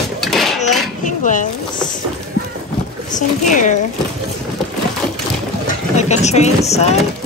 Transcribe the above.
If you like penguins, it's in here. Like a train set.